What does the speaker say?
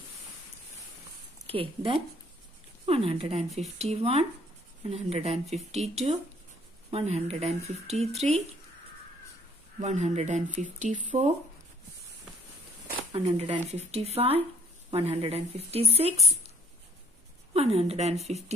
Okay, then 151, 152, 153, 154, 155, 156, 150.